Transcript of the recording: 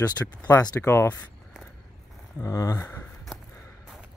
Just took the plastic off.